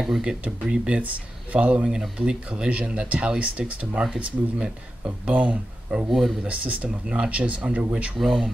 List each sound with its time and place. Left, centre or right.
0.2 s speech: right
1.9 s speech: centre
8.2 s speech: centre